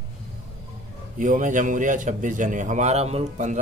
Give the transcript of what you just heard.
योम जमहूरिया 26 जनवरी। हमारा मुल्क 15